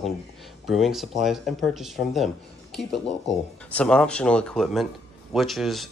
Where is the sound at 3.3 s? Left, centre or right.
Centre.